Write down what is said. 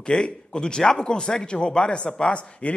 Ok? Quando o diabo consegue te roubar essa paz, ele